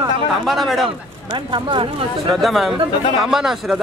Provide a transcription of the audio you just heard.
थांबा ना madam. Ma'am थांबा. श्रद्धा मॅम थांबा ना श्रद्धा.